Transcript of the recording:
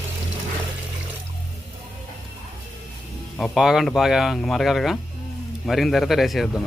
ఒక పావుగంట బాగా మరగాలిగా, మరిగిన తర్వాత రైస్ వేద్దాం.